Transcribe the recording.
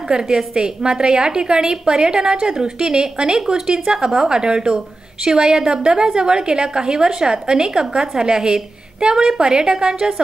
गर्दी असते. मात्र या ठिकाणी पर्यटनाच्या दृष्टीने अनेक गोष्टींचा अभाव आढळतो. शिवाय या धबधब्याजवळ गेल्या काही वर्षात अनेक अपघात झाले आहेत. त्यामुळे पर्यटकांच्या.